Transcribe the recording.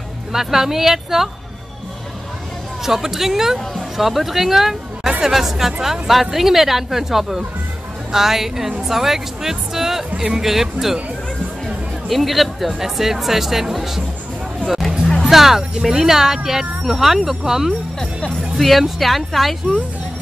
Was machen wir jetzt noch? Schoppe trinken? Schoppe trinken? Weißt du, was ich gerade sage? Was trinken wir dann für ein Schoppe? Ei in sauer gespritzte, im Gerippte. Im Gerippte. Das ist selbstverständlich. So, die Melina hat jetzt ein Horn bekommen zu ihrem Sternzeichen.